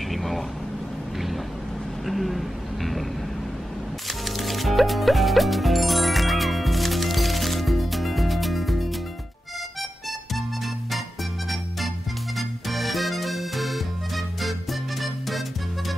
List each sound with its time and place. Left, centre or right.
0.1 s vehicle: centre
2.0 s a sound: centre
4.2 s music: centre
11.4 s music: centre